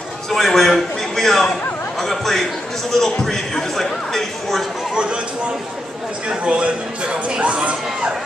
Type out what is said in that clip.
So anyway, we are gonna play just a little preview, just like maybe four joints long. Just get rolling, check out what's going on.